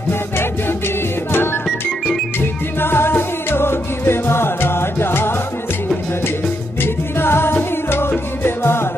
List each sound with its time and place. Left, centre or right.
0.1 s music: left
2.8 s music: left
6.8 s music: left